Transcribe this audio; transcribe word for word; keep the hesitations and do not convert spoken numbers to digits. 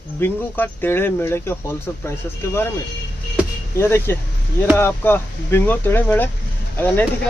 Bingo का टेढ़े मेढ़े के होलसेल प्राइसेस के बारे में। ये देखिए, ये रहा आपका बिंगो टेढ़े मेढ़े। अगर नहीं दिख रहा।